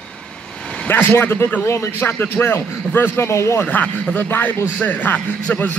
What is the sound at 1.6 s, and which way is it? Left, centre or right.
Speech, left.